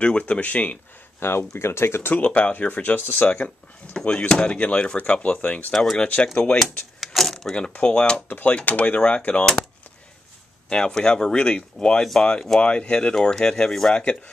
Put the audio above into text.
Do with the machine. We're going to take the tulip out here for just a second. We'll use that again later for a couple of things. Now we're going to check the weight. We're going to pull out the plate to weigh the racket on. Now if we have a really wide-headed or head-heavy racket,